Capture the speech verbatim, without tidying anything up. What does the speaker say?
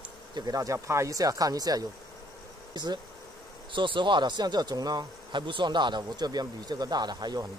就给大家拍一下，看一下有。其实说实话的，像这种呢还不算大的，我这边比这个大的还有很。